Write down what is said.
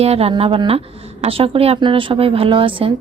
রান্না বান্না। আশা করি আপনারা সবাই ভালো আছেন।